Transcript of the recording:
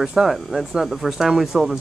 First time. That's not the first time we've sold.